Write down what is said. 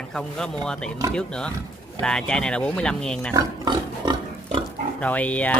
Không có mua tiệm trước nữa. Là chai này là 45.000 nè. Rồi.